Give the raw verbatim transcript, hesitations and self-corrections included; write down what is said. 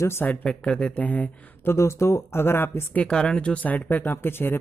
जो side effect कर देते हैं। तो दोस्तों अगर आप इसके कारण जो साइड इफेक्ट आपके चेहरे।